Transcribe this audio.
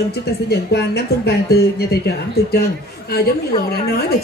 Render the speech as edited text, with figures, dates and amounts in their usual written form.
Chúng ta sẽ nhận qua 5 phần vàng từ nhà tài trợ ẩm thực Trần. Giống như Lộ đã nói và.